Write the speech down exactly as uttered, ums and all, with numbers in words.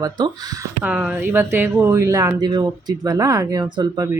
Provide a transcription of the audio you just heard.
ಅವತ್ತು. ಇವತ್ತೇಗೂ ಇಲ್ಲ ಅಂದಿವೆ ಹೋಗ್ತಿದ್ವಲ್ಲ, ಹಾಗೆ ಒಂದು ಸ್ವಲ್ಪ.